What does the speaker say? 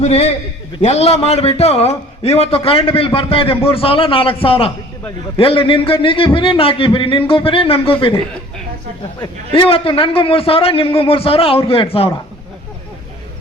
Free ಎಲ್ಲ ಮಾಡಿಬಿಟ್ಟು ಇವತ್ತು ಕರೆಂಟ್ ಬಿಲ್ ಬರ್ತಾ ಇದೆ 3000, 4000. ಎಲ್ಲಿ ನಿನ್ಗೂ ನೀಗಿ ಫ್ರೀ, ನಾಕಿ ಫ್ರೀ, ನಿನ್ಗೂ ಫ್ರೀ, ನನ್ಗೂ ಫ್ರೀ. ಇವತ್ತು ನನ್ಗೂ 3000, ನಿಮ್ಗೂ 3000, ಅವ್ರಿಗೂ 2000.